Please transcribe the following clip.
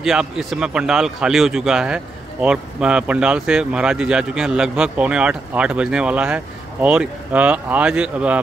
कि आप इस समय पंडाल खाली हो चुका है और पंडाल से महाराज जी जा चुके हैं। लगभग 7:45 8 बजने वाला है और आज।